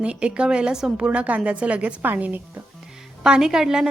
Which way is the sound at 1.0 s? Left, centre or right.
Right.